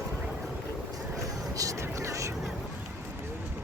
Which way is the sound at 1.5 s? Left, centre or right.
Right.